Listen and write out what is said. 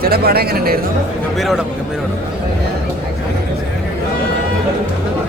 ചേട്ടാ, പടം എങ്ങനെ ഉണ്ടായിരുന്നു? ഗംഭീര പടം, ഗംഭീര പടം.